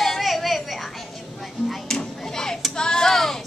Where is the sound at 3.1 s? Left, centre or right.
Centre.